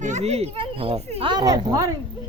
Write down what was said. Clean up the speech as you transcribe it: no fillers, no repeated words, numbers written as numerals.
হ্যাঁ। আরে ধর।